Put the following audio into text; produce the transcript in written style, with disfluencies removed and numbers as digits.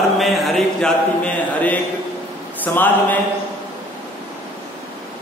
में, हर एक जाति में, हर एक समाज में।